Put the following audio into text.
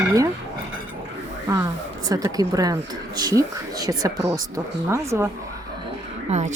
Є. Це такий бренд Чік, чи це просто назва.